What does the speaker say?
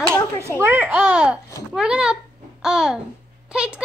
I'll go for Tate. We're gonna Tate's.